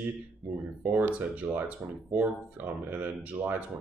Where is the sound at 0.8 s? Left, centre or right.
Right.